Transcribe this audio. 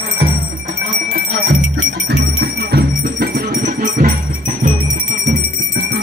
(no speech)